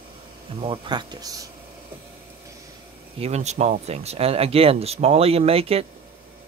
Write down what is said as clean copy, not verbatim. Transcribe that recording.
And more practice. Even small things. And again, the smaller you make it,